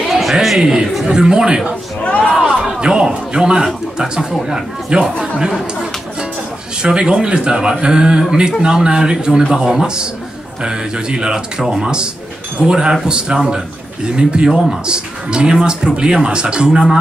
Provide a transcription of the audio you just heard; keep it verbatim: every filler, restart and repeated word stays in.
Hej! Hur mår ni? Ja, jag med. Tack som frågar. Ja, nu kör vi igång lite här, va. Eh, mitt namn är Johnny Bahamas. Eh, jag gillar att kramas. Går här på stranden i min pyjamas. Nemas problemas, Hakuna.